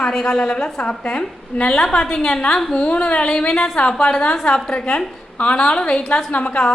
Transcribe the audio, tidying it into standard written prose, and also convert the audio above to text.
6:15 அளவில் சாப்பிட்டேன். நல்லா பார்த்தீங்கன்னா 3 வேளையுமே நான் சாப்பாடு தான் சாப்பிட்ருக்கேன். ஆனாலும் வெயிட் லாஸ் நமக்கு.